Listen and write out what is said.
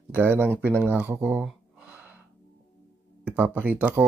Gaya ng pinangako ko, ipapakita ko.